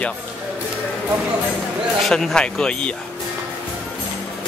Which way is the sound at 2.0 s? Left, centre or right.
Centre.